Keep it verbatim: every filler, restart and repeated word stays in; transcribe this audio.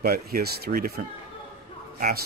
But he has three different aspects.